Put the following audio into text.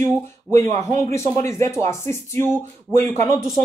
You. When you are hungry, somebody is there to assist you. When you cannot do something.